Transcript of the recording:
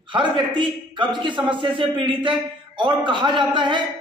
हर व्यक्ति कब्ज की समस्या से पीड़ित है और कहा जाता है।